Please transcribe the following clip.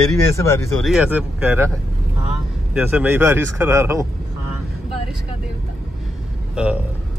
मेरी वजह से बारिश हो रही है ऐसे कह रहा है। हाँ। जैसे मैं ही बारिश करा रहा हूँ। हाँ। बारिश का देवता। हाँ।